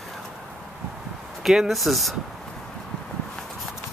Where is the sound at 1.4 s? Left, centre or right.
Centre.